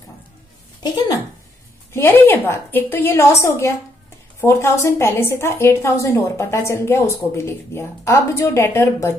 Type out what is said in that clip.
ठीक है ना, क्लियर है ये बात। एक तो ये लॉस हो गया, 4,000 पहले से था, 8,000 और पता चल गया, उसको भी लिख दिया। अब जो डेटर।